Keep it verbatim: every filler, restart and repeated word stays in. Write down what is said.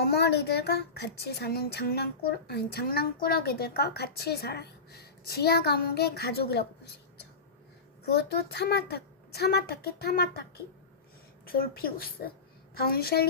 어머니들과 같이 사는 장난꾸 아니 장난꾸러기들과 같이 살아요. 지하 감옥의 가족이라고 볼 수 있죠. 그것도 차마타 차마타키 타마타키 졸피우스 바운셸.